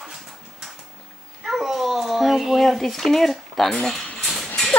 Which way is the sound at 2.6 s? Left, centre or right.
Centre.